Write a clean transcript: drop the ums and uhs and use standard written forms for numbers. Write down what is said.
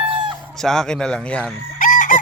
Sa akin na lang yan.